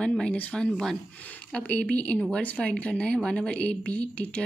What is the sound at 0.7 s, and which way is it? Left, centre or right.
Speech, centre.